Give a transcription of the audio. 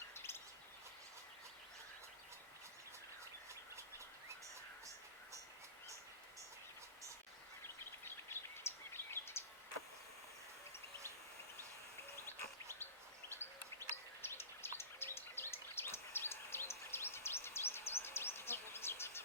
(no speech)